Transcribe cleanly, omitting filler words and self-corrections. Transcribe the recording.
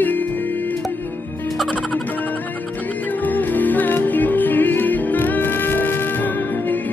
Ako ba'y iyong makikita?